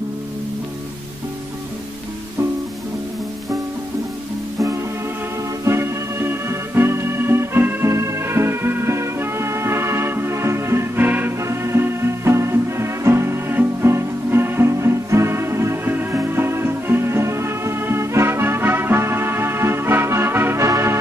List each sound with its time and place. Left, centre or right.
5.7 s music: right